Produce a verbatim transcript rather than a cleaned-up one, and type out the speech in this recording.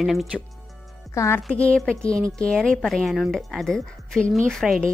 പരിണമിച്ചു. കാർത്തികയെപ്പറ്റി എനിക്കേറെ പറയാനുണ്ട്. അത് filmy Friday.